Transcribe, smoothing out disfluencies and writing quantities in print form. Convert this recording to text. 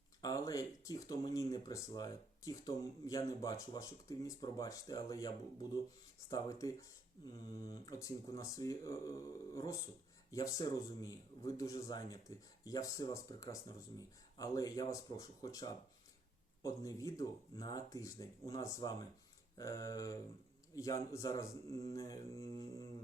Але ті, хто мені не присилає, ті, хто я не бачу вашу активність, пробачте, але я буду ставити оцінку на свій розсуд. Я все розумію, ви дуже зайняті, я все вас прекрасно розумію. Але я вас прошу, хоча б одне відео на тиждень. У нас з вами я зараз не.